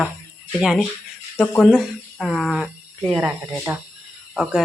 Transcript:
അപ്പോൾ ഞാൻ ഇതൊക്കെ ഒന്ന് ക്ലിയർ ആക്കട്ടെ കേട്ടോ. ഓക്കെ.